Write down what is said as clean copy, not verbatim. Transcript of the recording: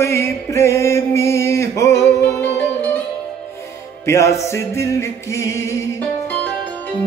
प्रेमी हो, प्यास दिल की।